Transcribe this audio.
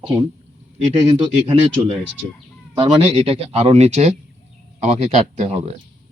এখন এটা কিন্তু এখানে চলে এসছে, তার মানে এটাকে আরো নিচে আমাকে কাটতে হবে।